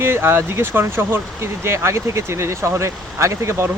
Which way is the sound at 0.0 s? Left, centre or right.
Right.